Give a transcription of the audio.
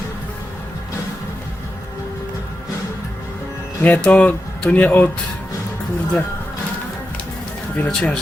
Nie, to nie od... Kurde. O wiele ciężej.